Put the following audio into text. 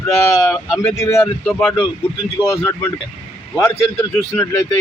అంబేద్కర్ గారితో పాటు గుర్తుంచుకోవాల్సినటువంటి వారి చరిత్ర చూసినట్లయితే.